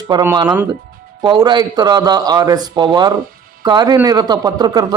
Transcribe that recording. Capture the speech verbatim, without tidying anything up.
Paramanand, ಪೌರಾಯುಕ್ತರಾದ R S Pawar, ಕಾರ್ಯನಿರತ ಪತ್ರಕರ್ತ.